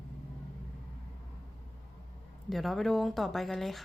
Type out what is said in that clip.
เดี๋ยวเราไปดูองค์ต่อไปกันเลยค่ะ